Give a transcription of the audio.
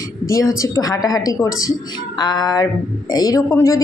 দিয়ে হচ্ছে একটু হাঁটাহাঁটি করছি। আর এইরকম যদি।